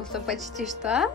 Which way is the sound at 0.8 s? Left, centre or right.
Centre.